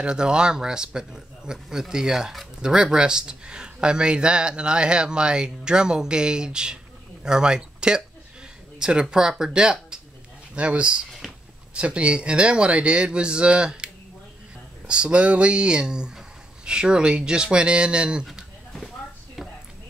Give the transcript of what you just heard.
Of the armrest, but with the rib rest, I made that, and I have my Dremel gauge or my tip to the proper depth. That was simply, and then what I did was slowly and surely just went in and